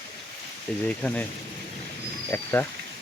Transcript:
এই যে এখানে একটা।